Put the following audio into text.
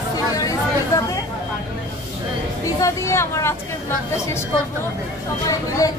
Pizza দিয়ে আমার আজকের ব্লগটা শেষ করবো। সবাই মিলে।